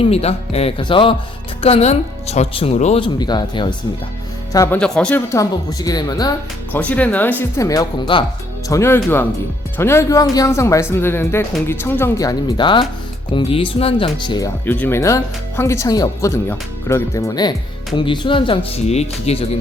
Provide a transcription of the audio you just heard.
입니다. 예, 그래서 특가는 저층으로 준비가 되어 있습니다. 자, 먼저 거실부터 한번 보시게 되면은 거실에는 시스템 에어컨과 전열교환기. 전열교환기 항상 말씀드리는데 공기청정기 아닙니다. 공기 순환장치예요. 요즘에는 환기창이 없거든요. 그렇기 때문에 공기 순환장치 기계적인